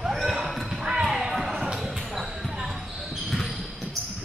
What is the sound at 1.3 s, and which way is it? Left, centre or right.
Basketball bounce, centre.